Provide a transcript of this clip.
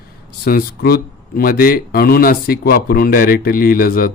संस्कृतमध्ये अनुनासिक वापरून डायरेक्ट लिहिलं जातं.